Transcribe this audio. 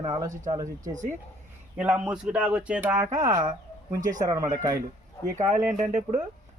ఆలోచించి ఆలోచించేసి ఇలా ముసుగుడాగు వచ్చేదాకా ఉంచేసారనమాట కాయలు. ఈ కాయలు ఏంటంటే ఇప్పుడు